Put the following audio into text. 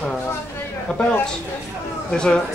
There's a